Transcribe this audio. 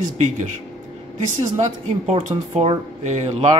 Is bigger. This is not important for large.